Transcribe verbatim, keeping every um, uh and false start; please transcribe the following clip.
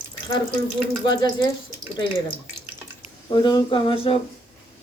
খারকুল পুরু বাজা শেষ, উঠাই নিলাম। ওই রকম আমার সব।